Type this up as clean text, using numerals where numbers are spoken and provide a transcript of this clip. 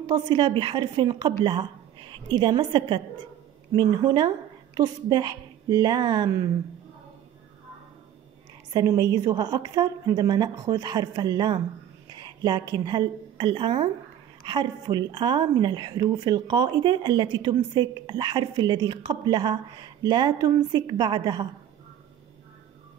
متصلة بحرف قبلها، إذا مسكت من هنا تصبح لام. سنميزها أكثر عندما نأخذ حرف اللام، لكن هل الآن حرف الآ من الحروف القائدة التي تمسك الحرف الذي قبلها، لا تمسك بعدها.